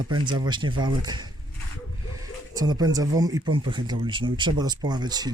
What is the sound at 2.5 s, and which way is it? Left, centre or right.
Speech, centre.